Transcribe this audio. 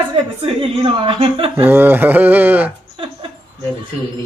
สิได้ไปซื้ออีหลีเนาะ เออ ได้ไปซื้ออีหลี